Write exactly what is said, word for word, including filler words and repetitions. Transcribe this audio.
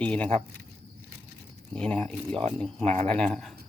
นี่นะครับ นี่นะฮะอีกยอดหนึ่งมาแล้วนะฮะ